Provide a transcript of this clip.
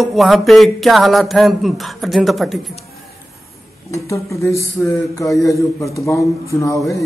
वहाँ पे क्या हालात हैं भारतीय जनता पार्टी के? उत्तर प्रदेश का यह जो वर्तमान चुनाव है,